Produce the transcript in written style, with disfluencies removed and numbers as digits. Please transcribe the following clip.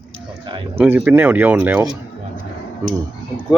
มันสิเป็นแนวเดียวนั่นแหล้ว